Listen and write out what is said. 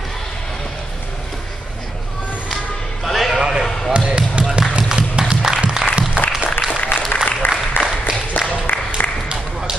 Vale. Vale. Vale.